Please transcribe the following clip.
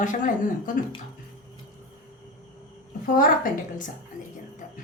ദോഷങ്ങളെന്ന് നമുക്ക് നോക്കാം. Four of pentacles ആണ് വന്നിരിക്കുന്നത്.